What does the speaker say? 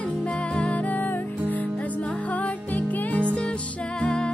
Matter as my heart begins to shatter.